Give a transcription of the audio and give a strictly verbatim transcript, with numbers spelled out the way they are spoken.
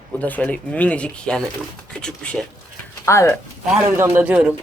Bu da şöyle minicik, yani küçük bir şey. Abi, her videomda diyorum.